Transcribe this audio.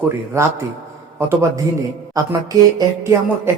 করে রাতে অথবা দিনে আপনাকে একটি আমল।